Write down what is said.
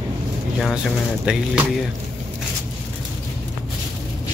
यहाँ से मैंने दही ले ली है।